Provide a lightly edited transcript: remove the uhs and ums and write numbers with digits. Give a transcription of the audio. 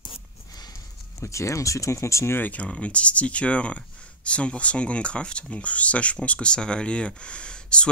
Ok, ensuite on continue avec un petit sticker 100% Gangcraft. Donc ça, je pense que ça va aller soit